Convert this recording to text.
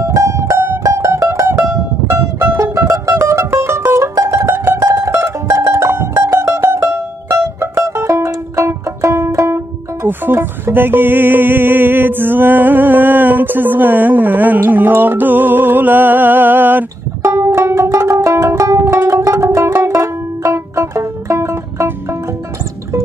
Ufuqdagi chizg'in chizg'in yog'dular.